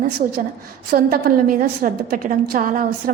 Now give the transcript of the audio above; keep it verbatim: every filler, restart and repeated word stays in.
సూచన. సొంత పనుల మీద శ్రద్ధ పెట్టడం చాలా అవసరం.